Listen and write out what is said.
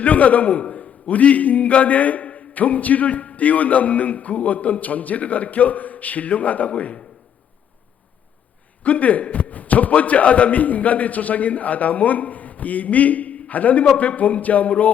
신령하다면 우리 인간의 경지를 뛰어넘는 그 어떤 존재를 가리켜 신령하다고 해요. 근데 첫 번째 아담이, 인간의 조상인 아담은 이미 하나님 앞에 범죄함으로